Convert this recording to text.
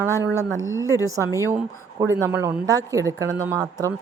കാണാനുള്ള നല്ലൊരു സമയവും കൂടി നമ്മൾ ഉണ്ടാക്കിയെടുക്കണമെന്ന് മാത്രം.